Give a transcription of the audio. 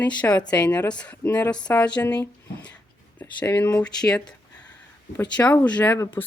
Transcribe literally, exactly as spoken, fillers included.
Ще оцей не, роз... не розсаджений, ще він мовчить. Почав вже випускати.